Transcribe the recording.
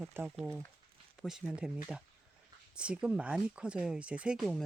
졌다고 보시면 됩니다. 지금 많이 커져요. 이제 색이 오면.